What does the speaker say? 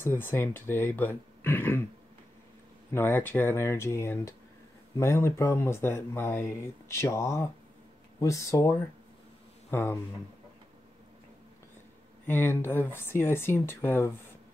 The same today, but you know, I actually had energy, and my only problem was that my jaw was sore. And I seem to have